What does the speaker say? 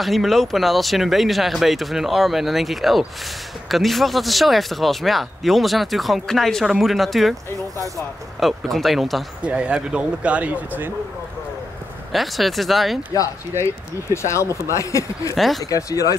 Niet meer lopen nadat ze in hun benen zijn gebeten of in hun armen. En dan denk ik, oh, ik had niet verwacht dat het zo heftig was. Maar ja, die honden zijn natuurlijk gewoon knijters door de moeder natuur. Eén hond uitlaten. Oh, er komt één hond aan. Ja, je hebt de hondenkar, hier zit ze in. Echt? Het is daarin? Ja, zie je, die zijn allemaal van mij. Echt? Ik heb ze hieruit.